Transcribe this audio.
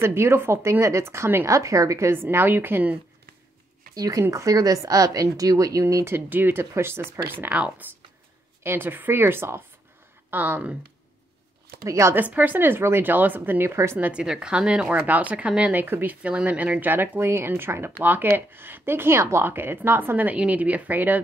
It's a beautiful thing that it's coming up here, because now you can clear this up and do what you need to do to push this person out and to free yourself. But yeah, this person is really jealous of the new person that's either come in or about to come in. They could be feeling them energetically and trying to block it. They can't block it. It's not something that you need to be afraid of.